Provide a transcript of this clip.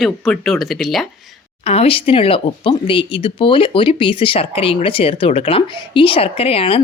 ഉപ്പിട്ട് കൊടുത്തിട്ടില്ല. ആവശ്യത്തിനുള്ള ഉപ്പും ഇതുപോലെ ഒരു പീസ് ശർക്കരയും കൂടെ ചേർത്ത് കൊടുക്കണം. ഈ ശർക്കരയാണ്.